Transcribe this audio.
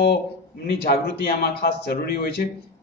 જાગૃતિ આમાં ખાસ જરૂરી હોય છે.